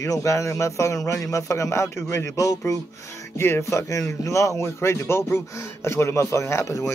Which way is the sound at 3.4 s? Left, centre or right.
Left.